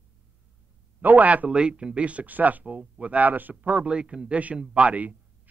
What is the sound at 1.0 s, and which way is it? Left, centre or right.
Speech, right.